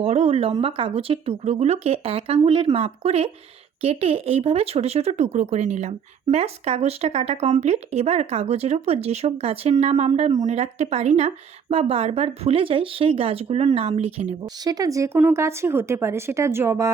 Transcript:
বড় লম্বা কাগজের টুকরোগুলোকে এক আঙুলের মাপ করে কেটে এইভাবে ছোট ছোট টুকরো করে নিলাম। ব্যাস, কাগজটা কাটা কমপ্লিট। এবার কাগজের ওপর যেসব গাছের নাম আমরা মনে রাখতে পারি না বা বারবার ভুলে যাই, সেই গাছগুলোর নাম লিখে নেব। সেটা যে কোনো গাছই হতে পারে, সেটা জবা।